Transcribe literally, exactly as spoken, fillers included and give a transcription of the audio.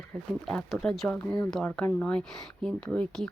কিন্তু এতটা জল কিন্তু দরকার নয়, কিন্তু ওই কী।